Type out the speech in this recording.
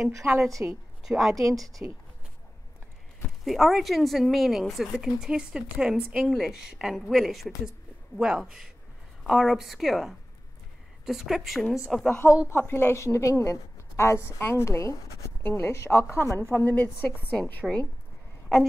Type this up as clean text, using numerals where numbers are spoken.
Centrality to identity. The origins and meanings of the contested terms English and Welish, which is Welsh, are obscure. Descriptions of the whole population of England as Angli, English, are common from the mid-6th century, and